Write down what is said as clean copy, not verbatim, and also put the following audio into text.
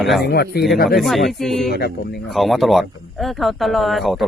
อันนี้งวดสี่นะครับ งวดที่สี่ ครับผมนี่งวด เข้ามาตลอด เออ เขาตลอด เข้าต